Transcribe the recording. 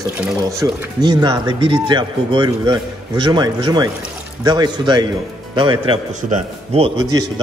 Ты назвал. Все, не надо, бери тряпку, говорю, давай, выжимай, выжимай. Давай сюда ее, давай тряпку сюда. Вот, вот здесь вот.